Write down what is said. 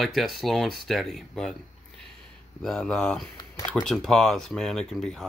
Like that slow and steady, but that twitch and pause, man, it can be high.